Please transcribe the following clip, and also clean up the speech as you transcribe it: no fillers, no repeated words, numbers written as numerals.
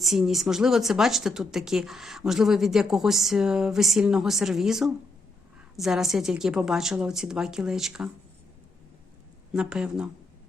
Цінність. Можливо, це, бачите, тут такі, можливо, від якогось весільного сервізу. Зараз я тільки побачила оці два кілечка. Напевно.